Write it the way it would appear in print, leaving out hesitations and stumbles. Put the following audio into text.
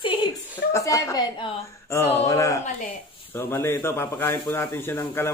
6, 7, oh. So, Oh, wala. Mali. So mali ito, papakain po natin siya ng kalamansi.